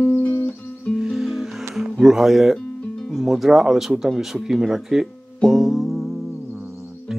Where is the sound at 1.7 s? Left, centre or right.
Centre.